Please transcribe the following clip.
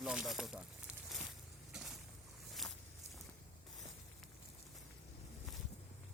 Wygląda to tak.